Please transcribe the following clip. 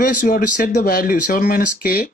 Always you have to set the value 7 minus k.